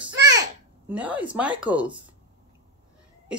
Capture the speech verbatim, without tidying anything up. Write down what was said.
Mine. No, it's Michael's. It's